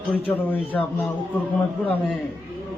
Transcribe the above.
পরিচয় হয়েছে আপনার উত্তর কুমেদপুর। আমি।